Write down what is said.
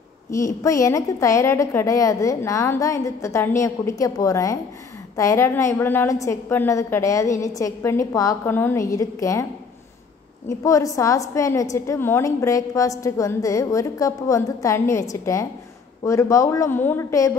இப்போ எனக்கு தைராய்டு கிடையாது. நான் தான் இந்த தண்ணியை குடிக்க போகிறேன். தைராய்டு நான் இவ்வளோ நாளும் செக் பண்ணது கிடையாது. இனி செக் பண்ணி பார்க்கணுன்னு இருக்கேன். இப்போ ஒரு சாஸ்பேன் வச்சுட்டு மார்னிங் பிரேக்ஃபாஸ்ட்டுக்கு வந்து ஒரு கப்பு வந்து தண்ணி வச்சுட்டேன். ஒரு பவுலில் 3 டேபிள்.